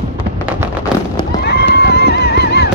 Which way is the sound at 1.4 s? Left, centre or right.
Left.